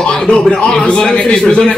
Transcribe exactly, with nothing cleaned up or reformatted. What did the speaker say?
No, but honest, If we're gonna get, if we're gonna,